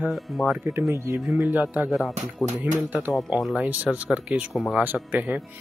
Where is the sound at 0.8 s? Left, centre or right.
Right.